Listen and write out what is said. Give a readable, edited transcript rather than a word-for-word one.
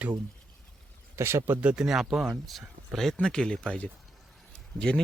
ठेवून तशा पद्धतीने आपण प्रयत्न केले पाहिजेत. जेणे.